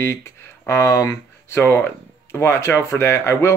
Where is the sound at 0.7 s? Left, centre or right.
Left.